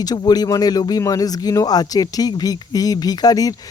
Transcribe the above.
কিছু পরিমাণে লোভী মানুষগুলো আছে, ঠিক ভিখারির।